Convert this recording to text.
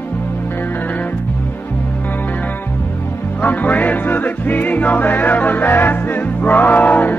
I'm praying to the King on the everlasting throne.